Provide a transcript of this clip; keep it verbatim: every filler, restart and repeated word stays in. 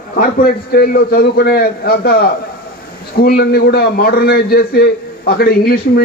Corporate స్టైల్లో చదువుకునే అంత స్కూళ్ళన్నీ కూడా మోడర్నైజ్ చేసి అక్కడ ఇంగ్లీష్.